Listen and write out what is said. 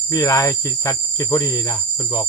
มีหลายกินฉันกินพอดีนะเพิ่นบอก